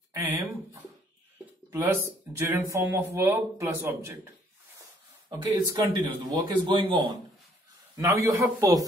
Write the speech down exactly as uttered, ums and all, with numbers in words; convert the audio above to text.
Am plus gerund form of verb plus object. Okay, it's continuous. The work is going on. Now you have perfect.